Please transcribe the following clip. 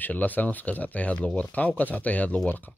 L'assurance كتعطي هاد الورقة وكتعطي هاد الورقة.